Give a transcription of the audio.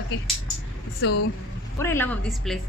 Okay, so what I love of this place